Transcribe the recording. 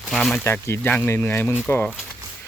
มาจากกรีดยางเหนื่อยๆมึงก็